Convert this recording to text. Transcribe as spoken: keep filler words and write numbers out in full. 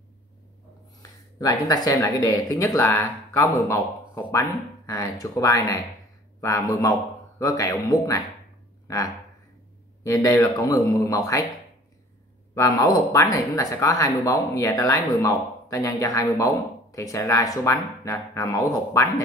Vậy chúng ta xem lại cái đề thứ nhất là có mười một hộp bánh à, Chocobye này và mười một gói kẹo mút này. À, thì đây là có mười một hết. Và mẫu hộp bánh này chúng ta sẽ có hai mươi bốn, giờ ta lấy mười một ta nhân cho hai mươi bốn thì sẽ ra số bánh. Là, là mẫu hộp bánh này.